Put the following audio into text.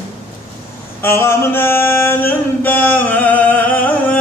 Ağamın elinden.